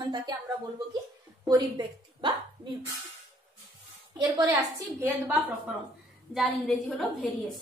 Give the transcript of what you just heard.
তাকে আমরা বলবো কি পরিব্যক্তি বা মিউটেশন। এরপরে আসছি ভেদ বা প্রকরণ, যার ইংরেজি হলো ভেরিয়েশন।